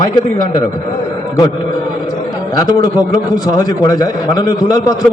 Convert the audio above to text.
মাইকের দিকে গানটা রাখো। গুড। এত বড় প্রোগ্রাম খুব সহজে করা যায়। মাননীয় দুলাল পাত্র।